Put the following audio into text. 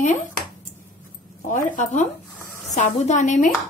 हैं। और अब हम साबूदाने में